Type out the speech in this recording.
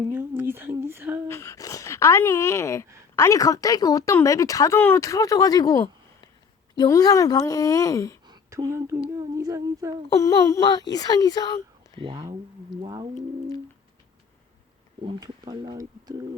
동현 이상 이상. 아니 갑자기 어떤 맵이 자동으로 틀어줘가지고 영상을 방해해. 동현 동현 이상 이상. 엄마 엄마 이상 이상. 와우 와우. 엄청 빨라 이들.